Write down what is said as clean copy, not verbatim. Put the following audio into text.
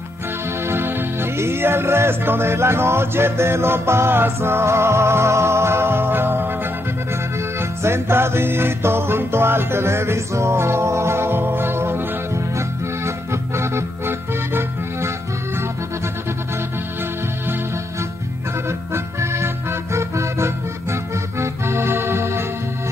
Y el resto de la noche te lo pasas sentadito junto al televisor.